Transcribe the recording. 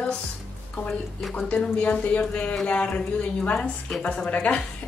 Como les conté en un video anterior de la review de New Balance, que pasa por acá,